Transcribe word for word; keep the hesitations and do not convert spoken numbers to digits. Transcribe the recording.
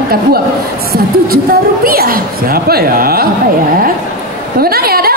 Uang satu juta rupiah. Siapa ya? Siapa ya? Pemenangnya adalah.